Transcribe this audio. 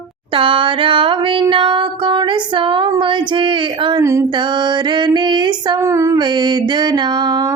તારા વિના કોણ સમજે અંતરની સંવેદના?